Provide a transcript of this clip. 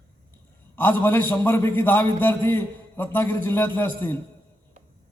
आज भले 100पैकी 10 विद्यार्थी रत्नागिरी जिल्ह्यातले असतील.